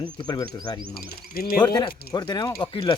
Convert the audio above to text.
తిప్పలు పెడుతారు సార్. ఇది మమ్మల్ని కోరితేనేమో ఒక్క ఇల్లు.